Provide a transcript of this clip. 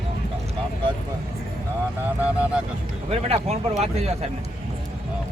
કામકાજમાં ના ના ના ના ના, કશું. ખબર બેટા, ફોન પર વાત થઈ જાય સાહેબને. હા.